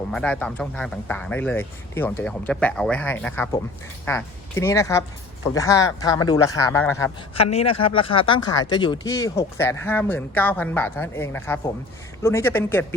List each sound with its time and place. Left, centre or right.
0.1 s speech: centre